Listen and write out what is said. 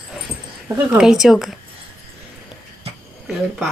കഴിച്ചു നോക്ക്.